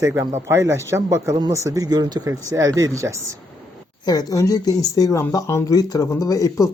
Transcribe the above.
Instagram'da paylaşacağım. Bakalım nasıl bir görüntü kalitesi elde edeceğiz. Evet, öncelikle Instagram'da Android tarafında ve Apple